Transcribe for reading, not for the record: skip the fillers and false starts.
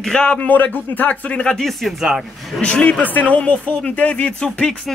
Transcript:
Graben oder guten Tag zu den Radieschen sagen. Ich liebe es, den homophoben Davy zu pieksen.